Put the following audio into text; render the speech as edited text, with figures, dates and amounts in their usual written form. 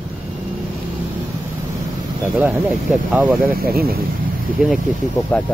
तगड़ा है ना, इसका घाव वगैरह कहीं नहीं, किसी ने किसी को काटा।